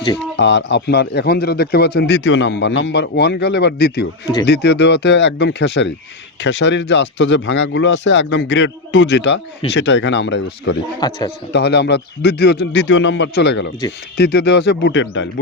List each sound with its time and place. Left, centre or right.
0.3 s a man's voice: left
11.0 s a man's voice: centre
11.5 s a man's voice: left